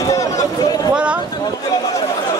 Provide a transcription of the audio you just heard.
Voilà.